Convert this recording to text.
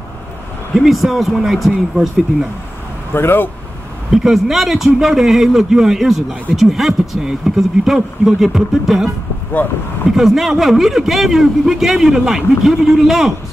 Give me Psalms 119, verse 59. Bring it out. Because now that you know that, hey, look, you are an Israelite, that you have to change, because if you don't, you're going to get put to death. Right. Because now what? We gave you the light. We giving you the laws.